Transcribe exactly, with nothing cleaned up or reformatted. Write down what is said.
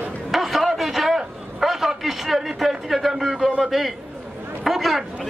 Bu sadece Özak işçilerini tehdit eden bir uygulama değil. Bugün